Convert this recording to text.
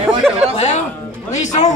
Well, at least our